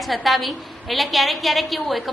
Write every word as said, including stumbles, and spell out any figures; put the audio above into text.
છતાં બી. એટલે ક્યારેક ક્યારેક કેવું હોય કે.